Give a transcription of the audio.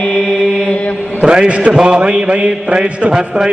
त्रैष्टुभो वै वै त्रैष्टुभस्त्रैष्टुभः।